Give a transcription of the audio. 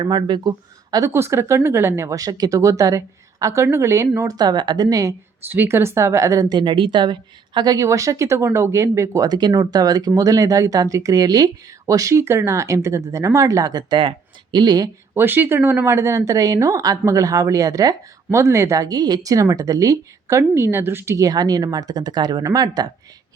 ಮಾಡಬೇಕು. ಅದಕ್ಕೋಸ್ಕರ ಕಣ್ಣುಗಳನ್ನೇ ವಶಕ್ಕೆ ತಗೋತಾರೆ. ಆ ಕಣ್ಣುಗಳೇನು ನೋಡ್ತಾವೆ ಅದನ್ನೇ ಸ್ವೀಕರಿಸ್ತಾವೆ, ಅದರಂತೆ ನಡೀತಾವೆ. ಹಾಗಾಗಿ ವಶಕ್ಕೆ ತಗೊಂಡು ಅವ್ಗೇನು ಬೇಕು ಅದಕ್ಕೆ ನೋಡ್ತಾವೆ. ಅದಕ್ಕೆ ಮೊದಲನೇದಾಗಿ ತಾಂತ್ರಿಕ ಕ್ರಿಯೆಯಲ್ಲಿ ವಶೀಕರಣ ಎಂಬತಕ್ಕಂಥದ್ದನ್ನು ಮಾಡಲಾಗತ್ತೆ. ಇಲ್ಲಿ ವಶೀಕರಣವನ್ನು ಮಾಡಿದ ನಂತರ ಏನು ಆತ್ಮಗಳ ಹಾವಳಿ ಆದರೆ ಮೊದಲನೇದಾಗಿ ಹೆಚ್ಚಿನ ಮಟ್ಟದಲ್ಲಿ ಕಣ್ಣಿನ ದೃಷ್ಟಿಗೆ ಹಾನಿಯನ್ನು ಮಾಡ್ತಕ್ಕಂಥ ಕಾರ್ಯವನ್ನು ಮಾಡ್ತಾವೆ.